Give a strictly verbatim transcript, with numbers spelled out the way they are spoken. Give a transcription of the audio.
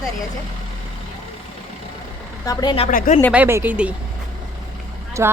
રહ્યા છે. તો આપણે એને આપણા ઘરને બાય બાય કહી દઈએ. જો.